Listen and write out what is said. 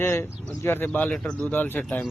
11થી 12 litre દૂધ હાલશે time.